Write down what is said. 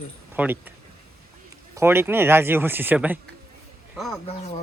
થોડીક થોડીક નહીં, રાજી ઓછી છે ભાઈ. હા.